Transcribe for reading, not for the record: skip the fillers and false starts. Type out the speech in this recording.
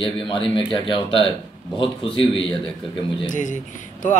ये बीमारी में क्या क्या होता है, बहुत खुशी हुई है देख करके मुझे। जी जी। तो।